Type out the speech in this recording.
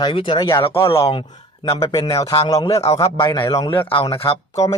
ช้วิจารณญาณแล้วก็ลองนำไปเป็นแนวทางลองเลือกเอาครับใบไหนลองเลือกเอานะครับก็ไม่